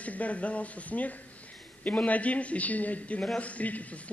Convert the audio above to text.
Всегда раздавался смех, и мы надеемся еще не один раз встретиться с